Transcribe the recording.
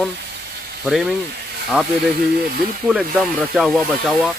Framing आप ये देखिए, ये बिल्कुल एकदम रचा हुआ बचा हुआ।